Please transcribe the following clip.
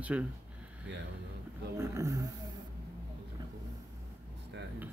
Yeah, I don't know. Those are cool. Statue.